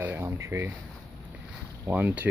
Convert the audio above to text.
Elm tree. 1, 2.